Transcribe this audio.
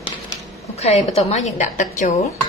OK បន្ទាប់មកយើងដាក់ទឹកចូល។